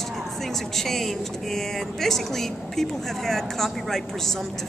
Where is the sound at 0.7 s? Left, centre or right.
Centre.